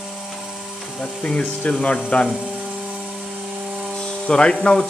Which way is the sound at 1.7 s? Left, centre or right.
Left.